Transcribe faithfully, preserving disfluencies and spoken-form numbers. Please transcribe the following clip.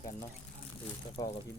กันเนาะดูพ่อกับพี่